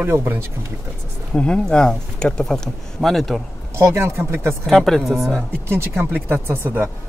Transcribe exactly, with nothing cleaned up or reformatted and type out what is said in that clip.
Yo'q birinchi komplektatsiyasida. Mhm. Ha, katta farq. Monitor. Qolgan komplektatsiya qarang, Komplektatsiya. e, ikkinchi komplektatsiyasida.